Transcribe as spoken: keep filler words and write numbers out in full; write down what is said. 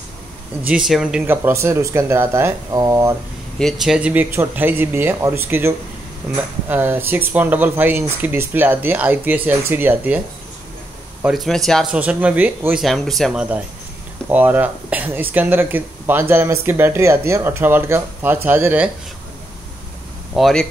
जी seventeen का processor उसके अंदर आता है। और ये छः जी बी एक सौ अट्ठाईस जी बी है। और उसकी जो six point double five inch की डिस्प्ले आती है, I P S L C D आती है। और इसमें चार चौंसठ में भी वही same to same आता है। और इसके अंदर पाँच हज़ार एम एच की बैटरी आती है और अठारह वाट का फास्ट चार्जर है। और ये।